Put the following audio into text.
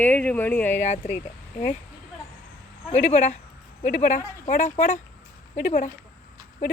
7 മണിയായി രാത്രിയിൽ. വീട്ടിൽ പോടാ, വീട്ടിൽ പോടാ, പോടാ പോടാ, വീട്ടിൽ പോടാ. വീട്ടിൽ.